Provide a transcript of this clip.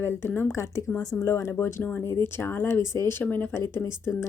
వెళ్తున్నాం. కార్తీక మాసంలో వనభోజనం అనేది చాలా విశేషమైన ఫలితం ఇస్తుంది.